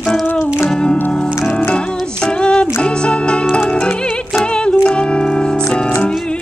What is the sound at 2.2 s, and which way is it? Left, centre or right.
Music, centre.